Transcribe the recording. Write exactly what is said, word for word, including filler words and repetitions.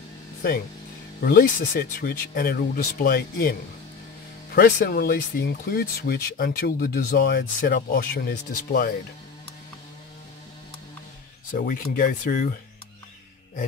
Thing. Release the set switch and it will display in. Press and release the include switch until the desired setup option is displayed. So we can go through and